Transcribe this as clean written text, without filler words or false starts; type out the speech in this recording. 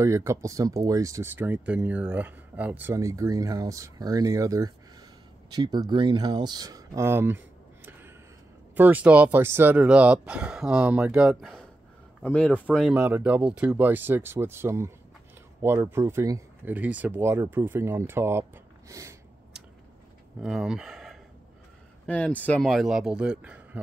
You a couple simple ways to strengthen your Outsunny greenhouse or any other cheaper greenhouse. First off, I set it up. I made a frame out of double 2x6 with some waterproofing, adhesive waterproofing on top, and semi-leveled it.